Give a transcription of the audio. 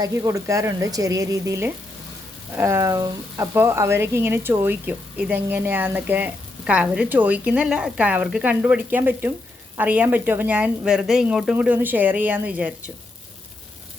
ഉണ്ടാക്കി കൊടുക്കാറുണ്ട് ചെറിയ രീതിയിൽ. അപ്പോൾ അവരൊക്കെ ഇങ്ങനെ ചോദിക്കും ഇതെങ്ങനെയാണെന്നൊക്കെ. അവർ ചോദിക്കുന്നല്ല, അവർക്ക് കണ്ടുപഠിക്കാൻ പറ്റും, അറിയാൻ പറ്റും. അപ്പോൾ ഞാൻ വെറുതെ ഇങ്ങോട്ടും കൂടി ഒന്ന് ഷെയർ ചെയ്യാമെന്ന് വിചാരിച്ചു.